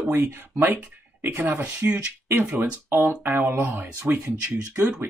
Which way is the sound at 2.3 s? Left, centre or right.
Right.